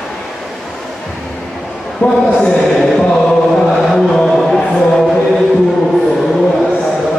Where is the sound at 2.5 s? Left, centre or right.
Centre.